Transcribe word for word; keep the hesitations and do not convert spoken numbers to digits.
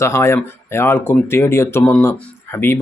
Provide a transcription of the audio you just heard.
സഹായം അയാൾക്കും തേടിയെത്തുമെന്ന് ഹബീബ്.